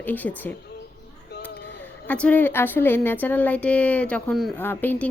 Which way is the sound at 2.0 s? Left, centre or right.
Centre.